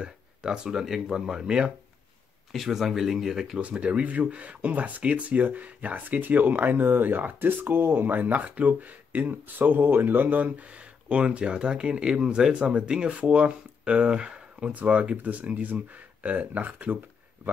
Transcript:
Dazu dann irgendwann mal mehr. Ich würde sagen, wir legen direkt los mit der Review. Um was geht's hier? Ja, es geht hier um eine Disco, um einen Nachtclub in Soho in London. Und ja, da gehen eben seltsame Dinge vor. Und zwar gibt es in diesem Nachtclub